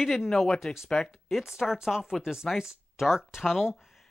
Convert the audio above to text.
She didn't know what to expect. It starts off with this nice dark tunnel.